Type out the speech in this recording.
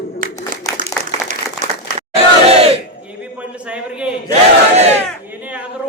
A B. Patil ಸಾಹೇಬರಿಗೆ ಏನೇ ಆದರೂ.